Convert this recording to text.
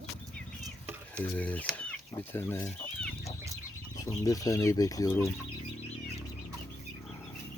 Evet. Bir tane. Son bir taneyi bekliyorum.